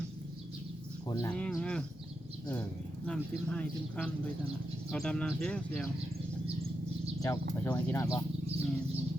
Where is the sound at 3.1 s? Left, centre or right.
Centre.